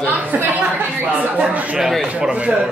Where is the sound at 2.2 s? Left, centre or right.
Centre.